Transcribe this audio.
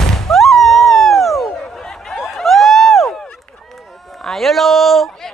Ayo lo.